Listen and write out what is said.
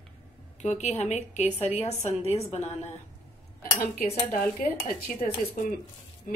क्योंकि हमें केसरिया संदेश बनाना है। हम केसर डाल के अच्छी तरह से इसको।